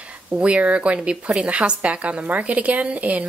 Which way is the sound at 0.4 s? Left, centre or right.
Right.